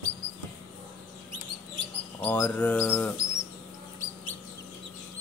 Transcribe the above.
और।